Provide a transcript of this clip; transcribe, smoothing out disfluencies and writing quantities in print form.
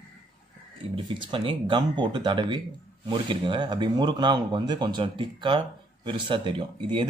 இப்படி ஃபிக்ஸ் பண்ணி கம் போட்டு தடவி முறுக்கிடுங்க. அப்படி முறுக்குனா உங்களுக்கு வந்து கொஞ்சம் திக்காக பெருசாக தெரியும். இது எது?